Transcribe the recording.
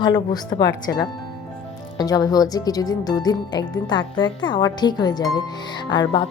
ভালো বুঝতে পারছে না। জবাই বলছে কিছুদিন দুদিন একদিন থাকতে থাকতে আবার ঠিক হয়ে যাবে। আর বাপি।